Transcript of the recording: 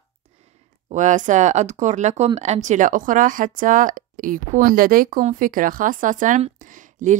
وسأذكر لكم أمثلة أخرى حتى يكون لديكم فكرة، خاصة.